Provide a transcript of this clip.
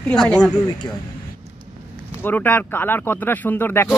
গরুটার কালার কতটা সুন্দর দেখো।